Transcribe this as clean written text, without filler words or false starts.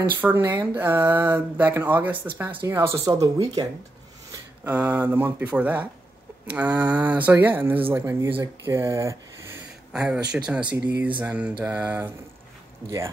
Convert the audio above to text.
Ferdinand back in August this past year. I also saw The Weeknd the month before that. So yeah, and this is like my music. I have a shit ton of CDs, and yeah.